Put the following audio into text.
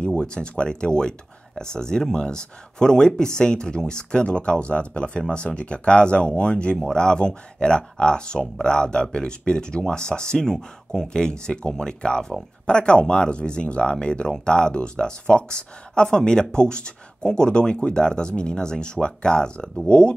1848. Essas irmãs foram o epicentro de um escândalo causado pela afirmação de que a casa onde moravam era assombrada pelo espírito de um assassino com quem se comunicavam. Para acalmar os vizinhos amedrontados das Fox, a família Post concordou em cuidar das meninas em sua casa, do